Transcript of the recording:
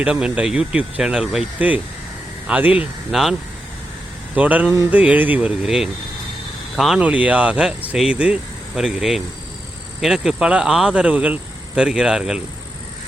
இடம் என்ற YouTube channel வைத்து அதில் நான் தொடர்ந்து எழுதி வருகிறேன். காணொளியாக செய்து வருகிறேன். எனக்கு பல ஆதரவுகள் தருகிறார்கள்.